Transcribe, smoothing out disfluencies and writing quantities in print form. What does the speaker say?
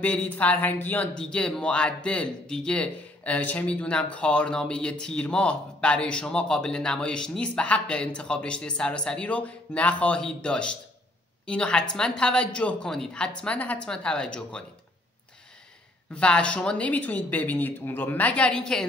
برید فرهنگیان، دیگه معدل، دیگه چه می‌دونم کارنامه تیر ماه برای شما قابل نمایش نیست و حق انتخاب رشته سراسری رو نخواهید داشت. اینو حتما توجه کنید، حتما حتما توجه کنید. و شما نمی‌تونید ببینید اون رو مگر اینکه.